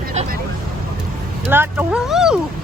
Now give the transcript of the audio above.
เลิศโอ้โห